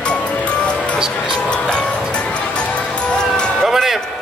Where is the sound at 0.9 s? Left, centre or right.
Centre.